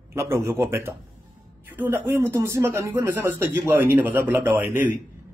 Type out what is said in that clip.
Labda ungekuwa better. You don't, wewe mtu mzima nilikuwa nimesema sitajibu hao wengine kwa sababu labda waelewi.